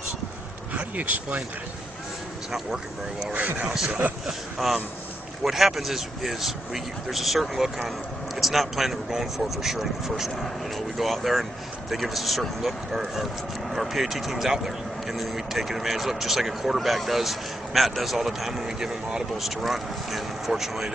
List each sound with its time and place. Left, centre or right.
0.7 s speech: right
3.3 s a man's voice: right
3.7 s speech: centre